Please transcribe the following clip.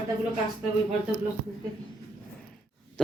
পর্দাগুলো কাচতে হবে, ওই পর্দাগুলো।